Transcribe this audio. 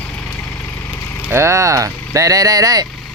เออ ได้ ได้ ได้ ได้